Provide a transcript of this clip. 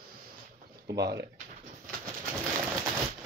Talk about it.